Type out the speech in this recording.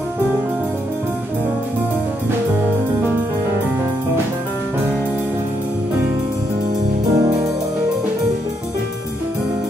(no speech)